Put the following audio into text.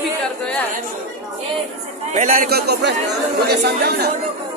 पहला को प्रश्न मुझे समझाओ ना।